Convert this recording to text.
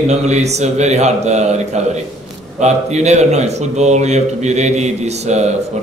Normally it's a very hard recovery, but you never know in football. You have to be ready this for.